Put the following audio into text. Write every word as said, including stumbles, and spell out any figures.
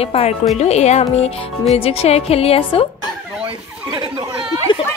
পাৰ কৰিলোঁ। এয়া আমি মিউজিক চেয়াৰ খেলি আছোঁ।